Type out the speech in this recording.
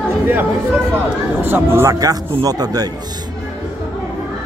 Lagarto nota 10.